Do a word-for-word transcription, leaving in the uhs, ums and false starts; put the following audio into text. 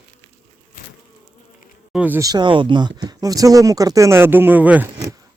Друзі, ще одна. Ну, в цілому картина, я думаю, ви